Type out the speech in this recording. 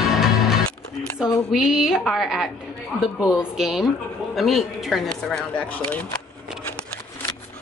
So we are at the Bulls game. Let me turn this around actually.